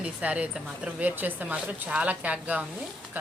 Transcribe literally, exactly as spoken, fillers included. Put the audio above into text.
ఈ శారీ అయితే మాత్రం వేర్ చేస్తే మాత్రం చాలా క్యాక్గా ఉంది.